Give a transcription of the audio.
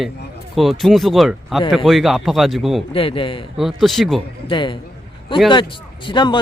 그 중수골 앞에 네. 거기가 아파가지고 네네. 또 쉬고. 네. 그러니까 지난번.